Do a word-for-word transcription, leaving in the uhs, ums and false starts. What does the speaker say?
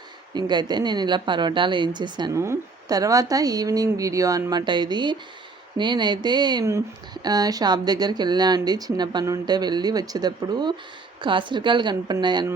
ఇంకైతే నేను ఇలా పరోటాలు ఏం చేశాను. తర్వాత ఈవినింగ్ వీడియో అనమాట ఇది. నేనైతే షాప్ దగ్గరికి వెళ్ళా అండి, చిన్న పని ఉంటే వెళ్ళి వచ్చేటప్పుడు కాసరకాయలు కనపడినాయి అనమాట.